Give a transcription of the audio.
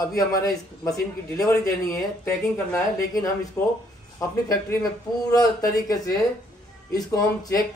अभी हमारे इस मशीन की डिलीवरी देनी है, पैकिंग करना है, लेकिन हम इसको अपनी फैक्ट्री में पूरा तरीके से इसको हम चेक।